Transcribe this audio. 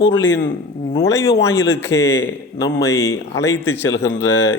பொருளின் நுழைவு வாயிலுக்கே நம்மை அழைத்துச் செல்கின்ற.